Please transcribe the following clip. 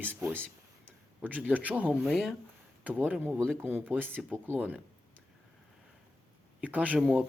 Спосіб. Отже, для чого ми творимо в Великому пості поклони? І кажемо.